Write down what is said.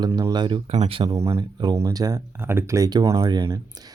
നിന്നുള്ള ഒരു കണക്ഷൻ റൂമാണ്. റൂം വെച്ചാൽ അടുക്കളയ്ക്ക് പോണ വഴിയാണ്.